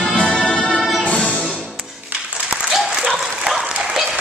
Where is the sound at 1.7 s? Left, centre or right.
Right.